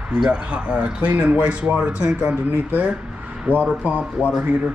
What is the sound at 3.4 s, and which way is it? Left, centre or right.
Speech, right.